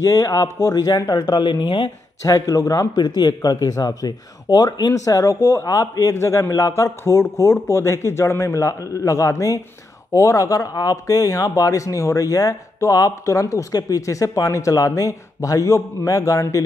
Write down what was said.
ये आपको regent ultra लेनी है 6 किलोग्राम प्रति एकड़ के हिसाब से। और इन शहरों को आप एक जगह मिलाकर खोड़ खोड़ पौधे की जड़ में मिला लगा दें। और अगर आपके यहाँ बारिश नहीं हो रही है तो आप तुरंत उसके पीछे से पानी चला दें। भाइयों, मैं गारंटी।